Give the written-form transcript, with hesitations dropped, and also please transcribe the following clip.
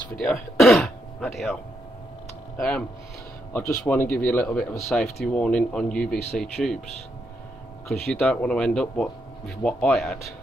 Video. Bloody hell. I just want to give you a little bit of a safety warning on UVC tubes, because you don't want to end up with what I had.